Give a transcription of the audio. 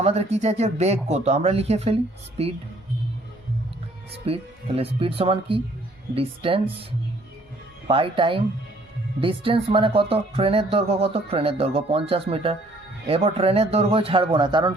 আমাদের কি চাইছে? বেগ কত? আমরা লিখে ফেলি স্পিড। স্পিড, তাহলে স্পিড সমান কি? Distance by time. Distance মানে কত? ট্রেনের দৈর্ঘ্য কত? ট্রেনের দৈর্ঘ্য 50 মিটার। এরপর ট্রেনের দৈর্ঘ্য ছাড়বো না, কারণ